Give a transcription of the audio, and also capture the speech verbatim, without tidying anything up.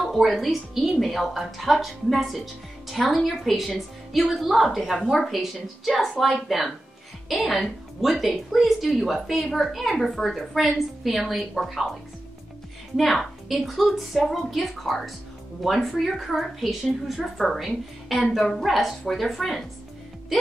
Or at least email a touch message telling your patients you would love to have more patients just like them. And would they please do you a favor and refer their friends, family, or colleagues? Now, include several gift cards, one for your current patient who's referring and the rest for their friends.